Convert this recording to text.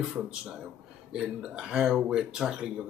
Difference now in how we're tackling.